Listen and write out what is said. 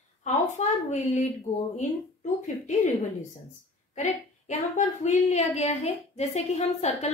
How far will it go in 250 revolutions? Correct. यहाँ पर wheel लिया गया है, जैसे कि हम सर्कल।